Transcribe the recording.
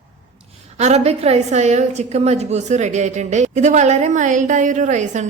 Arabic റൈസായ chicken majboos ready ആയിട്ടുണ്ട്. ഇത് വളരെ മൈൽഡായ ഒരു റൈസ് ആണ്.